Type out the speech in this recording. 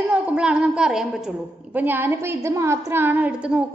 നോക്കുമ്പോഴാണ് നമുക്ക് അറിയാൻ പറ്റുള്ളൂ. ഇപ്പം ഞാനിപ്പോൾ ഇത് മാത്രമാണ് എടുത്ത് നോക്കുന്നത്.